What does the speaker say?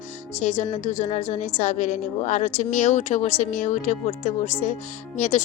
সেই জন্য দুজনের জন্যই চা বেড়ে নেব। আর হচ্ছে মেয়েও উঠে পড়ছে, মেয়ে উঠে পড়তে বসছে। মেয়ে তো।